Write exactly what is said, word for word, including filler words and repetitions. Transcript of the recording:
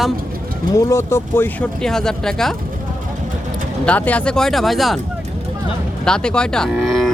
মূলত পঁয়ষট্টি হাজার টাকা। দাঁতে আছে কয়টা ভাইজান? দাঁতে কয়টা?